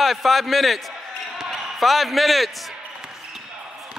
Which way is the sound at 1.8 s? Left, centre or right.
Centre.